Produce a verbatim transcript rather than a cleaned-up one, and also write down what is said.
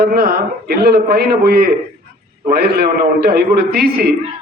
ఇళ్ళ పైన పోయే వైర్లు ఏమన్నా ఉంటే అవి కూడా తీసి.